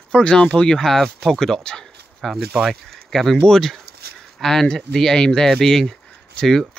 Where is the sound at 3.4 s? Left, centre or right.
Centre.